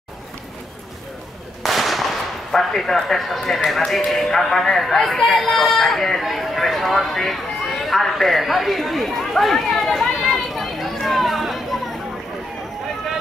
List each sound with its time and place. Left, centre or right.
1.6 s speech: centre